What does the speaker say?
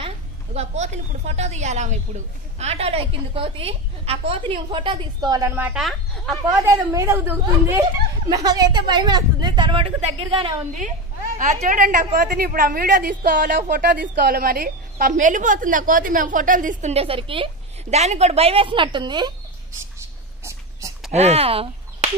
ఇగో కోతిని ఇప్పుడు ఫోటో తీయాలమ్మ. ఇప్పుడు ఆటోలో ఎక్కింది కోతి. ఆ కోతిని ఫోటో తీసుకోవాలన్నమాట. ఆ కోతి ఏదో మీదకు దూకుతుంది, నాకైతే భయం వేస్తుంది. తన మటుకు దగ్గరగానే ఉంది. చూడండి ఆ కోతిని ఇప్పుడు ఆ వీడియో తీసుకోవాలో ఫోటో తీసుకోవాలో మరి. పాపం వెళ్ళిపోతుంది ఆ కోతి మేము ఫోటోలు తీస్తుండేసరికి. దానికి కూడా భయం వేసినట్టుంది.